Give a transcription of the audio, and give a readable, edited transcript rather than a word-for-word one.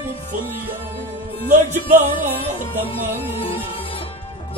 پھُلیا لٔج بادمن۔